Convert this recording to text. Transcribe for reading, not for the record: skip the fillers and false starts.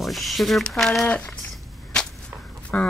More sugar product.